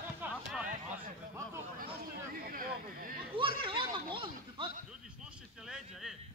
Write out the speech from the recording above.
Ljudi, slušajte leđa, e.